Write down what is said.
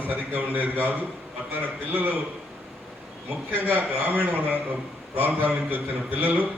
సరిగ్గా ఉండేది కాదు. అట్లనే పిల్లలు, ముఖ్యంగా గ్రామీణ ప్రాంతాల నుంచి వచ్చిన పిల్లలు.